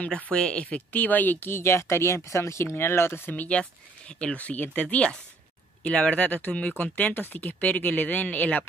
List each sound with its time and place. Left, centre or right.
0.0 s speech: left
2.6 s speech: left
3.3 s speech: left